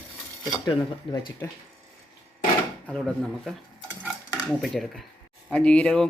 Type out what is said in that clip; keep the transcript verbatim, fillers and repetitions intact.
Just ഒന്ന് ഇത് വെച്ചിട്ട് അതുകൂടെ ഒന്ന് നമുക്ക് മൂപ്പിച്ചെടുക്കാം. ആ ജീരകവും.